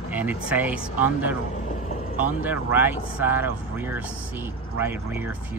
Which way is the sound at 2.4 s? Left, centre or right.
Centre.